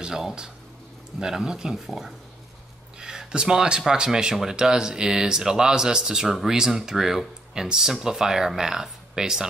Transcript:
Result that I'm looking for. The small x approximation, what it does is it allows us to sort of reason through and simplify our math based on